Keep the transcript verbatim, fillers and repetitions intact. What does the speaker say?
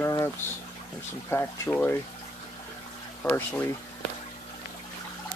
Turnips, there's some pak choi, parsley.